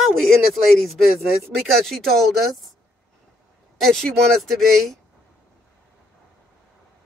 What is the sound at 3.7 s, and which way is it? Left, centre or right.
Speech, centre.